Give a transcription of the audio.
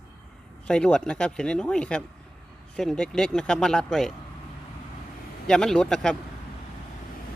ใส่ลวดนะครับเส้นน้อยๆครับ เส้นเล็กๆนะครับ มารัดไว้ อย่ามันหลุดนะครับ